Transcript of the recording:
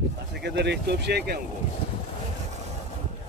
Asakada рихтовщик ekan bu.